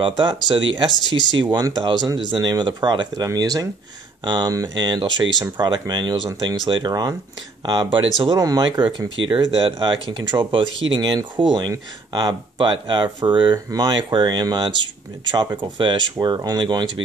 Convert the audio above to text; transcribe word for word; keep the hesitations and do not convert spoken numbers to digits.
About that. So the S T C one thousand is the name of the product that I'm using, um, and I'll show you some product manuals and things later on. Uh, but it's a little microcomputer that uh, can control both heating and cooling, uh, but uh, for my aquarium, uh, it's tropical fish, we're only going to be